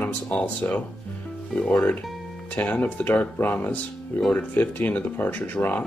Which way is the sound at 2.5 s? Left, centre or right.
Left.